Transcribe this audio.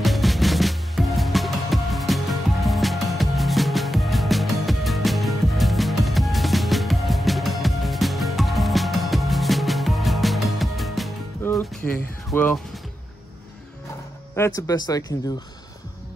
Okay, well, that's the best I can do.